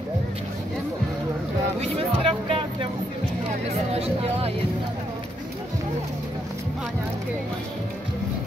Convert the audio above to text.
Uvidíme se teda v práci, já musím. Já myslela, že dělá jedna, dva. Má nějaký.